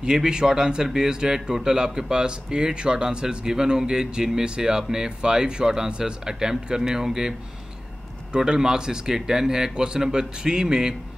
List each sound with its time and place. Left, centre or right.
0.0 s speech: centre
8.5 s speech: centre